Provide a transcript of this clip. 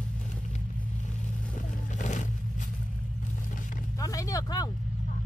Con lấy được không?